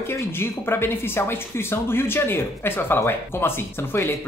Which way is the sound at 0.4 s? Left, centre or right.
Left.